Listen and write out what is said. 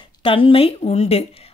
தன்மை உண்டு.